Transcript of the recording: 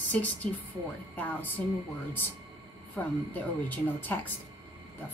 64,000 words from the original text. The